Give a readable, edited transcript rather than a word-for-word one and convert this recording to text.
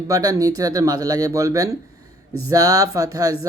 জিহ্বাটা নিচে দাঁতের মাঝে লাগিয়ে বলবেন জা ফাতহা।